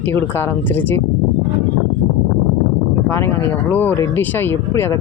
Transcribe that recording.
கொடுக்க ஆரம்பிச்சிருச்சு. பாருங்க, அங்கே எவ்வளோ ரெட்டிஷாக எப்படி அதை.